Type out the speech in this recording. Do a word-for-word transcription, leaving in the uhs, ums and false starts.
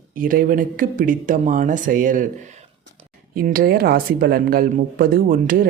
இறைவனுக்கு பிடித்தமான செயல். இன்றைய ராசி பலன்கள் முப்பது ஒன்று.